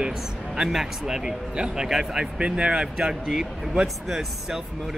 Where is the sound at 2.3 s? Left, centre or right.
Right.